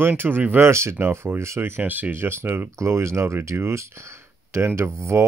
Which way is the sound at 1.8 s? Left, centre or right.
Right.